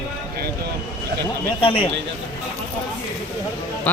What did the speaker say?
42.